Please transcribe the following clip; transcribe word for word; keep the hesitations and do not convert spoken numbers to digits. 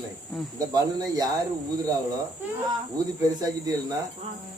இந்த பலூனை யாரு ஊதுறாங்களோ, ஊதி பெருசாக்கிட்டீங்கன்னா.